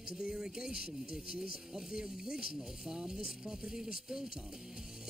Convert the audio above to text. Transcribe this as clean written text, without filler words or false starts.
To the irrigation ditches of the original farm this property was built on.